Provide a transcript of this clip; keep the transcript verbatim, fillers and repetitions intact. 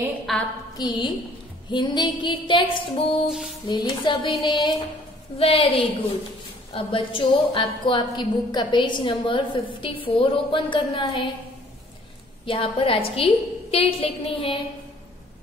आपकी हिंदी की text book ले ली सभी ने? Very good. अब बच्चों, आपको आपकी बुक का page number fifty four open करना है। यहाँ पर आज की डेट लिखनी है।